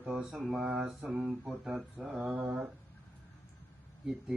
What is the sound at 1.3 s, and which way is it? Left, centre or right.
Speech, centre.